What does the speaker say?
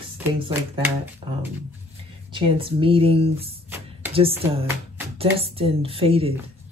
Things like that, chance meetings, just destined, fated.